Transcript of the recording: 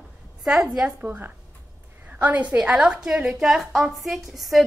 sa diaspora. En effet, alors que le chœur antique se